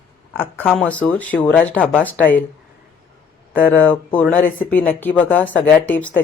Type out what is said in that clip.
अख्खा मसूर शिवराज ढाबा स्टाईल. तर पूर्ण रेसिपी नक्की बघा, सगळ्या टिप्स.